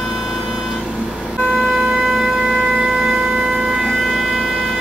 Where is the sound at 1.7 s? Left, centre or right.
Centre.